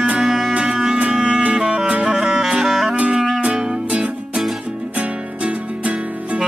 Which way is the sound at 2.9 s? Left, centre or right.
Right.